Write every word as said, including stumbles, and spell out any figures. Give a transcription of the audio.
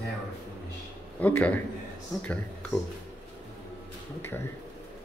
Never finish. Okay. Yes. Okay, cool. Okay.